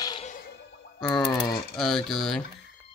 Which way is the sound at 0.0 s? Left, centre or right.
Centre.